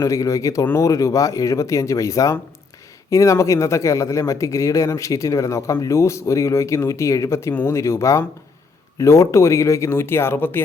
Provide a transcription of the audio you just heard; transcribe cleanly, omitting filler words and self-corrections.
ഒരു കിലോയ്ക്ക് 90 രൂപ 75 പൈസ. ഇനി നമുക്ക് ഇന്നത്തെ കേരളത്തിലെ മറ്റ് ഗ്രേഡ് ഇനം ഷീറ്റിന്റെ വില നോക്കാം. ലൂസ് ഒരു കിലോയ്ക്ക് 173 രൂപ. ലോട്ട് ഒരു കിലോയ്ക്ക് 165.